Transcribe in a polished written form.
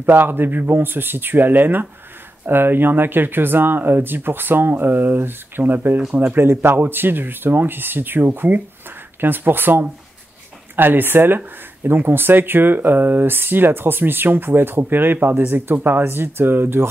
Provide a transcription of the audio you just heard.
Plupart des bubons se situent à l'aine. Il y en a quelques-uns, 10%, qu'on appelait les parotides, justement, qui se situent au cou, 15% à l'aisselle. Et donc on sait que si la transmission pouvait être opérée par des ectoparasites de